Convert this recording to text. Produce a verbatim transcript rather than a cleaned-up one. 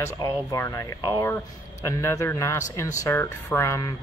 As all Vuarnet are. Another nice insert from